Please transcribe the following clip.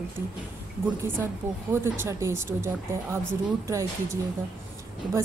गुड़ के साथ बहुत अच्छा टेस्ट हो जाता है, आप ज़रूर ट्राई कीजिएगा। तो बस।